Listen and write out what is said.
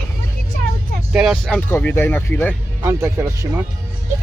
Bo ty cały czas. Teraz Antkowi daj na chwilę. Antek teraz trzyma.